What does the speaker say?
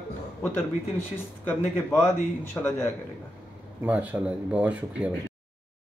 वो तरबियती नशिस्त करने के बाद ही इंशाल्लाह जाया करेगा। माशाअल्लाह जी, बहुत शुक्रिया भाई।